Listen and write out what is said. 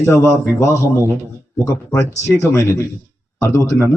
క్రైస్తవ వివాహము ఒక ప్రత్యేకమైనది. అర్థమవుతుందన్న?